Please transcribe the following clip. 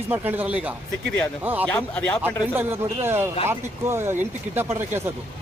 ಮಾಡ್ಕೊಂಡಿದಾರಲ್ಲ ಈಗ. ಸಿಕ್ಕಿದೆಯಾ ಅದು? ಅದು ಯಾವ pen drive ಇರೋದು ನೋಡಿದ್ರೆ ಕಾರ್ತಿಕ್ ಎಂಟಿ ಕಿಡ್ನಾಪ್ ಮಾಡಿರೋ ಕೇಸ್ ಅದು.